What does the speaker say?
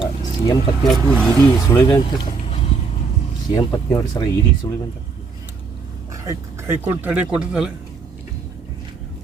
CM ಪತ್ನಿಯವ್ರಿಗೂ ಇಡಿ ಸುಳಿವೆ ಅಂತ sir. CM ಪತ್ನಿಯವ್ರಿಗೆ sir, ಇಡಿ ಸುಳಿವೆ ಅಂತ. High court ತಡೆ ಕೊಟ್ಟದಲ್ಲ.